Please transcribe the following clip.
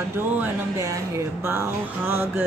Doing? I'm down here at Ball Hogger.